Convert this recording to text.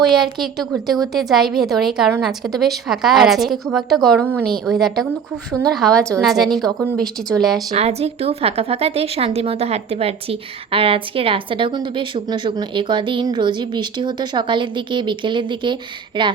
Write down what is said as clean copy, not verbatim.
ওই আর কি একটু ঘুরতে ঘুরতে যাই ভেতরে, কারণ আজকে তো বেশ ফাঁকা আছে, আজকে খুব একটা গরমও নেই, ওয়েদারটা কিন্তু খুব সুন্দর হাওয়া চলছে, না জানি কখন বৃষ্টি চলে আসে। আজ একটু ফাঁকা ফাঁকাতে শান্তি মতো হাঁটতে পারছি। আর আজকে রাস্তাটাও কিন্তু বেশ শুকনো শুকনো, এ কদিন রোজই বৃষ্টি হতো সকালের দিকে, বিকেলের দিকে।